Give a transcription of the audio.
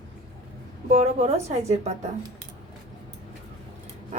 বড় বড় সাইজের পাতা।